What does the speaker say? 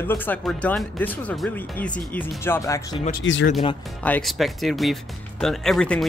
It looks like we're done. This was a really easy, easy job, actually, much easier than I expected. We've done everything we